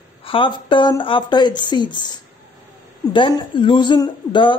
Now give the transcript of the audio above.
Half turn after it seats. Then loosen the